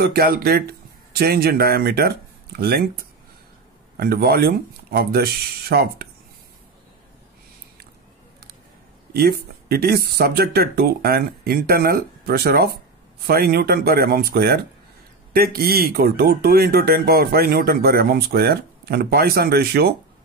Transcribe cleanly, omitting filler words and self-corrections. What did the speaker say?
So calculate change in diameter, length and volume of the shaft if it is subjected to an internal pressure of 5 Newton per mm square. Take E equal to 2 into 10 power 5 Newton per mm square and Poisson ratio.